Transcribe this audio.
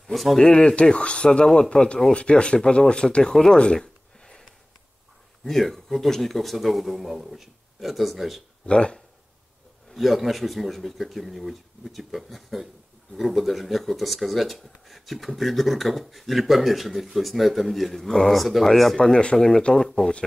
Вот смотри. Или ты садовод успешный, потому что ты художник? Не, художников, садоводов мало очень. Это знаешь. Да? Я отношусь, может быть, к каким-нибудь, ну, типа, грубо даже неохота сказать, типа придурков или помешанных, то есть на этом деле. Ну, а я помешанный металлург, получается.